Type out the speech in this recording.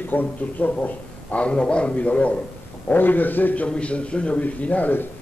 Con tus ojos a renovar mi dolor. Hoy desecho mis ensueños virginales.